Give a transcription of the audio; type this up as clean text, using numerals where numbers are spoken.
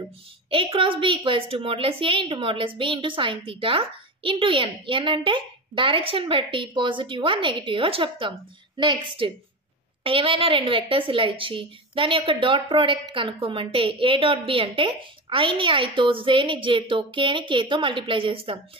A cross B equals to modulus A into modulus B into sine theta into n. N అంటే direction బట్టి పాజిటివా నెగిటివా చెప్తాం. Next ఏవైనా రెండు vectors ఇలా ఇచ్చి దాని యొక్క dot product కనుక్కోమంటే A dot B అంటే ఐని ఐతో, జేని జేతో, కేని కేతో మల్టిప్లై చేస్తాం.